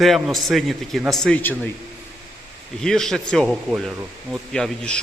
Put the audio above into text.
Темно-синій такий насичений. Гірше цього кольору. От я відійшов.